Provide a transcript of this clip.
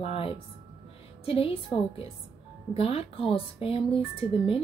Lives. Today's focus, God calls families to the many.